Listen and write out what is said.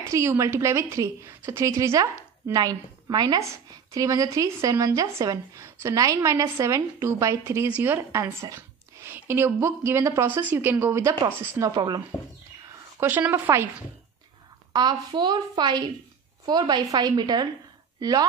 3 you multiply with 3. So 3 3 is 9 minus 3 1 is 3, 7 1 is 7. So 9 minus 7, 2 by 3 is your answer. In your book given the process, you can go with the process, no problem. Question number 5. A 4 by 5 meter long